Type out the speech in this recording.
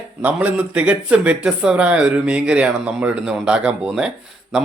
നമ്മളിന്ന് തികച്ചും വ്യത്യസ്തമായ ഒരു മീൻകറിയാണ് നമ്മളിന്ന് ഉണ്ടാക്കാൻ പോകുന്നത്.